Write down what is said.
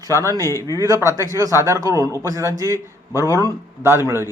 श्वानांनी विविध प्रात्यक्षिकं सादर करून उपस्थितांची भरभरून दाद मिळवली.